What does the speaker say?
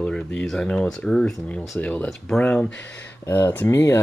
Color of these. I know it's earth, and you'll say, oh, that's brown. To me,